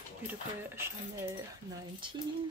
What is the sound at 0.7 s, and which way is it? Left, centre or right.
Speech, centre.